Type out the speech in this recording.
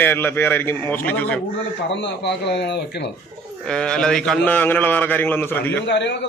ആയിട്ടുള്ള പേരായിരിക്കും mostly choose ചെയ്യുന്നത്. കൂടുതൽ പറന്ന പ്രാക്കളാണ് വെക്കണത്. അല്ലാതെ ഈ കണ്ണ് അങ്ങനെയുള്ള വേറെ കാര്യങ്ങളൊന്നും ശ്രദ്ധിക്കുക. കാര്യങ്ങളൊക്കെ.